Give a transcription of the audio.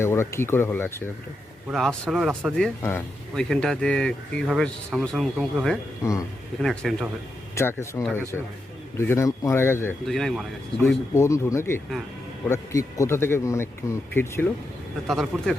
ওরা কি করে হলো অ্যাক্সিডেন্টটা? ওরা আসছিল রাস্তা দিয়ে, ওইখানটা দিয়ে কীভাবে সামনাসামনি মুখোমুখি হয়ে এখানে অ্যাক্সিডেন্টটা হয়। ট্রাকের সঙ্গে হয়েছে? ট্রাকের সঙ্গে হয়। দুজনে মারা গেছে? দুজনেই মারা গেছে। দুই বন্ধু নাকি? হ্যাঁ। ওরা কি কোথা থেকে মানে ফিরছিল? তাতারপুর থেকে।